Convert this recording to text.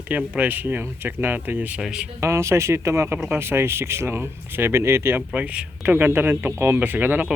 Ito yung price niya. Check natin yung size. Ang size nito, mga kaproka, size 6 lang. Oh. 780 ang price. Ito, ang ganda rin itong Converse. Ang ganda ng